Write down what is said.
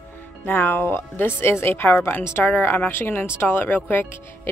Now, this is a power button starter. I'm actually going to install it real quick.